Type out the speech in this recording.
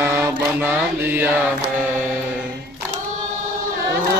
बना लिया है।